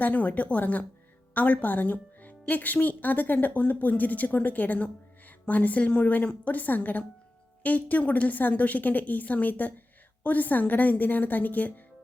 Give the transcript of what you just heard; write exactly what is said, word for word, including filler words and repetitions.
സമാധാനമായിട്ട് ഉറങ്ങാം, അവൾ പറഞ്ഞു. ലക്ഷ്മി അത് കണ്ട് ഒന്ന് പുഞ്ചിരിച്ചു കൊണ്ട് കിടന്നു. മനസ്സിൽ മുഴുവനും ഒരു സങ്കടം. ഏറ്റവും കൂടുതൽ സന്തോഷിക്കേണ്ട ഈ സമയത്ത് ഒരു സങ്കടം എന്തിനാണ് തനിക്ക്?